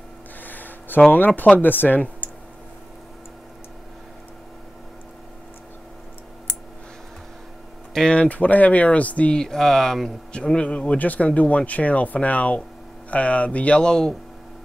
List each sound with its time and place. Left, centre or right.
0.4 s a sound: left
1.1 s speech: left
8.1 s speech: left
9.4 s speech: centre